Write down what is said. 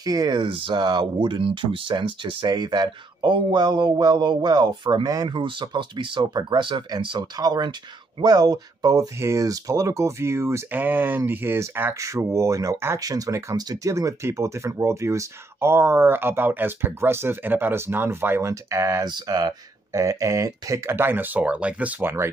His wooden 2 cents to say that, oh well, oh well, oh well, for a man who's supposed to be so progressive and so tolerant, well, both his political views and his actual, actions when it comes to dealing with people with different worldviews are about as progressive and about as nonviolent as pick a dinosaur like this one right.